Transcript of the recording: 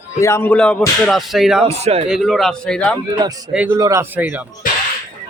এই আমগুলো অবশ্য রাজশাহীর আম। রাজশাহী। এগুলো রাজশাহীর আম। রাজশাহী। এগুলো রাজশাহীর আম।